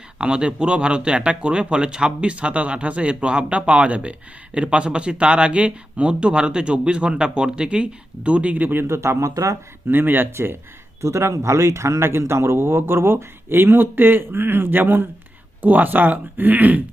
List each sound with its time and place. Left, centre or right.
0.2 s speech: centre; by 9.6 s right
9.9 s speech: right